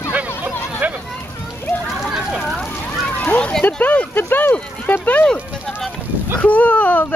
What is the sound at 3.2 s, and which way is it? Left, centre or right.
Speech, left.